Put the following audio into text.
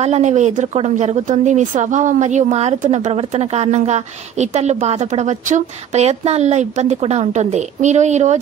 అనేవి ఎదుర్కోవడం జరుగుతుంది. మీ స్వభావం మరియు మారుతున్న ప్రవర్తన కారణంగా ఇతరులు బాధపడవచ్చు. ప్రయత్నాల్లో ఇబ్బంది కూడా ఉంటుంది. మీరు ఈ రోజు